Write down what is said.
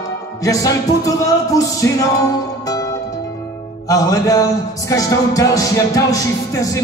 Že jsem putoval pustinou a hledal s každou další a další vteřinou.